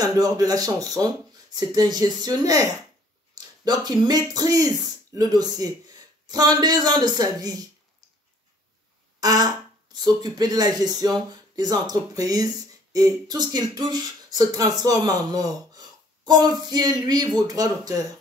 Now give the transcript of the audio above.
En dehors de la chanson, c'est un gestionnaire. Donc, il maîtrise le dossier. 32 ans de sa vie à s'occuper de la gestion des entreprises et tout ce qu'il touche se transforme en or. Confiez-lui vos droits d'auteur.